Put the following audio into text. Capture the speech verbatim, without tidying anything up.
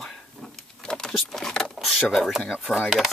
Just shove everything up front, I guess.